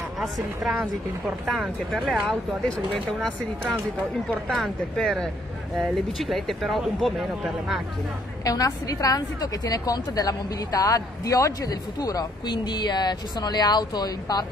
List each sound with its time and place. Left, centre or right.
0.2 s speech: centre
8.5 s a woman's voice: left